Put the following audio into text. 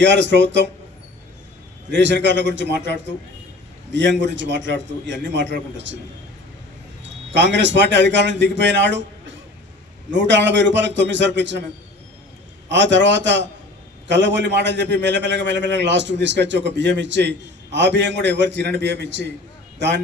TRS ప్రభుత్వం ration కార్డుల గురించి మాట్లాడుతూ, బియ్యం గురించి మాట్లాడుతూ ఇవన్నీ మాట్లాడుకుంటూ వచ్చింది. కాంగ్రెస్ పార్టీ అధికారం దిగిపోయినాడు 140 రూపాయలకు 9 సరుకులు ఇచ్చినాం మేము. ఆ తర్వాత కళ్ళబొల్లి మాటలు చెప్పి మెల్లమెల్లగా మెల్లమెల్లగా లాస్ట్కు తీసుకొచ్చి ఒక బియ్యం ఇచ్చి, ఆ బియ్యం కూడా ఎవరు తినని బియ్యం ఇచ్చి దాన్ని.